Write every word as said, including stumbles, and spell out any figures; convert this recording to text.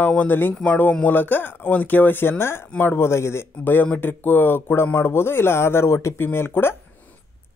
ಒಂದು ಲಿಂಕ್ ಮಾಡುವ ಮೂಲಕ ಒಂದು ಕೆ ವೈ ಸಿಯನ್ನು ಮಾಡ್ಬೋದಾಗಿದೆ. ಬಯೋಮೆಟ್ರಿಕ್ ಕೂಡ ಮಾಡ್ಬೋದು, ಇಲ್ಲ ಆಧಾರ್ O T P ಮೇಲೆ ಕೂಡ.